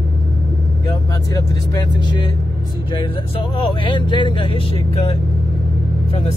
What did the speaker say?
Yup, about to hit up the dispense and shit. See Jaden. So, oh, and Jaden got his shit cut from the